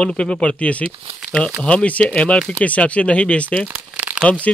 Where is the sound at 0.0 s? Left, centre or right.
Left.